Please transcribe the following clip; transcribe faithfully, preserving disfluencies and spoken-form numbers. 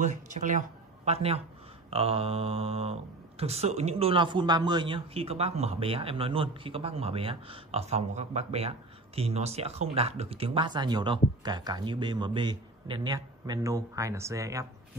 Check leo, bát neo. Ờ, thực sự những đôi loa full ba mươi nhá, khi các bác mở bé, em nói luôn, khi các bác mở bé ở phòng của các bác bé thì nó sẽ không đạt được cái tiếng bass ra nhiều đâu, kể cả như bê em bê, Denet, Meno hay là xê e ép.